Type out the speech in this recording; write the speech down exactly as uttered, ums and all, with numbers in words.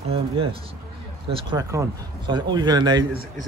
Um, yes, let's crack on. So all you're gonna need is, is